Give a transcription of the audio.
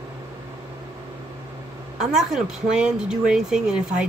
I'm not going to plan to do anything, and if I